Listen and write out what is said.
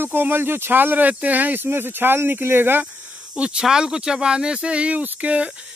कोमल जो छाल रहते हैं, इसमें से छाल निकलेगा, उस छाल को चबाने से ही उसके।